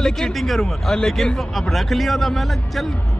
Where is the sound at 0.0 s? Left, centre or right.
Centre.